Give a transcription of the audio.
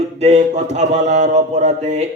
বিরুদ্ধে কথা বলার অপরাধে।